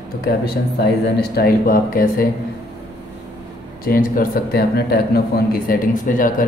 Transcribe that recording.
तो caption size and style को आप कैसे चेंज कर सकते हैं अपने टेक्नो फ़ोन की सेटिंग्स पे जाकर।